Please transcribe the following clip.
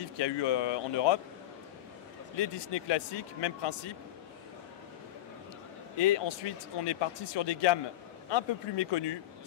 Qu'il y a eu en Europe. Les Disney classiques, même principe. Et ensuite, on est parti sur des gammes un peu plus méconnues.